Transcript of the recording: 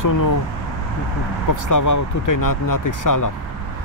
Sunu powstawał tutaj na tych salach.